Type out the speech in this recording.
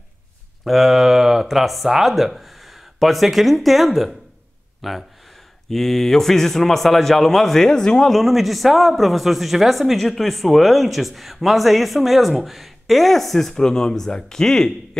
traçada, pode ser que ele entenda, né? E eu fiz isso numa sala de aula uma vez e um aluno me disse: ah, professor, se tivesse me dito isso antes, mas é isso mesmo. Esses pronomes aqui,